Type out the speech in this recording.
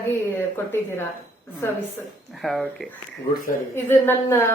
ಕೊಟ್ಟಿದ್ದೀರಾ service. Okay. Good service. ಇದು ನನ್ನ.